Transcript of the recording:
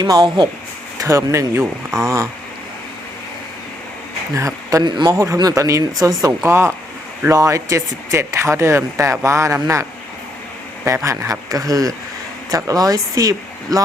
ม.6 เทอม1อยู่อ๋อ นะครับตอนม.6 เทอม1ตอนนี้ส่วนสูงก็177เท่าเดิม แต่ว่าน้ำหนัก แปรผันครับ ก็คือ จาก110